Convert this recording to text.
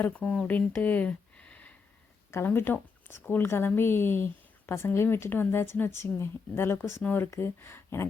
இருக்கும் அப்படின்ட்டு கிளம்பிட்டோம். ஸ்கூல் கிளம்பி பசங்களையும் விட்டுட்டு வந்தாச்சுன்னு வச்சுங்க. இந்த அளவுக்கு ஸ்னோ இருக்குது. எனக்கு.